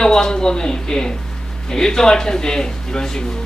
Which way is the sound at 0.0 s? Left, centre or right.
Centre.